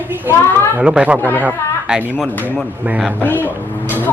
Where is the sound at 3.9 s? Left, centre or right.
Left.